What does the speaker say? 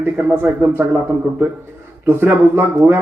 करण्याचा एकदम चांगला आपण करतोय. दुसऱ्या बाजूला गोव्याला.